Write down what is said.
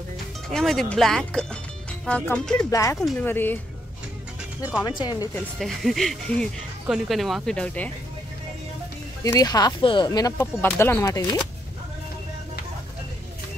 ఏమో ఇది black, complete black ఉంది. మరి మీరు కామెంట్ చేయండి తెలిస్తే. కొన్ని కొన్ని మాకు డౌటే. ఇది హాఫ్ మినప్పప్పు బద్దలు అనమాట ఇవి.